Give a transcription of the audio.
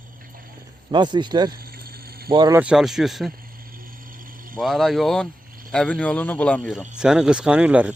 Nasıl işler? Bu aralar çalışıyorsun. Bu ara yoğun, evin yolunu bulamıyorum. Seni kıskanıyorlar.